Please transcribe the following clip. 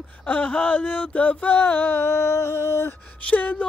אהלל דבר שלא.